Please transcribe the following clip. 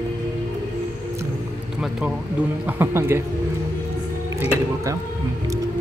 토마토 눈 한 개 대결해 볼까요?